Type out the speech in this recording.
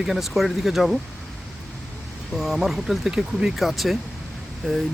এখানে স্কোয়ারের দিকে যাব। তো আমার হোটেল থেকে খুবই কাছে এই।